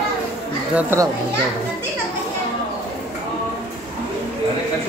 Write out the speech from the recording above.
जात्रा।